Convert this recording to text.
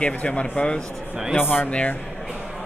Gave it to him unopposed. Nice. No harm there.